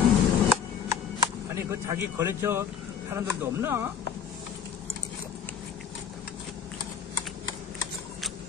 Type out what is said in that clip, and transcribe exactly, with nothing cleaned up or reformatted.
아니, 그 자기 거래처 사람들도 없나?